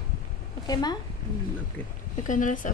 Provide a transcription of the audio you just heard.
Okay, Ma? Okay. You can rest.